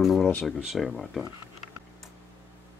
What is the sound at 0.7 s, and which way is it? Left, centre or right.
Speech, centre.